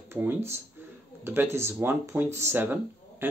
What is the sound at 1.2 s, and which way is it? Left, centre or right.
Speech, right.